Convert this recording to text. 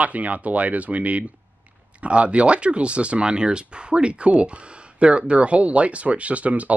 Blocking out the light as we need. The electrical system on here is pretty cool. Their whole light switch system's